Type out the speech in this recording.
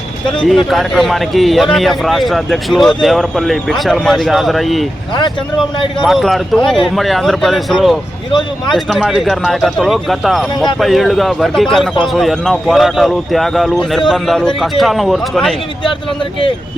ఈ కార్యక్రమానికి ఎంఈఎఫ్ రాష్ట్ర అధ్యక్షులు దేవరపల్లి భిక్షాల మాదిగ హాజరయ్యి మాట్లాడుతూ, ఉమ్మడి ఆంధ్రప్రదేశ్లో కృష్ణమాదిగ గారి నాయకత్వంలో గత 30 ఏళ్లుగా వర్గీకరణ కోసం ఎన్నో పోరాటాలు, త్యాగాలు, నిర్బంధాలు, కష్టాలను ఓర్చుకొని విద్యార్థులందరికీ.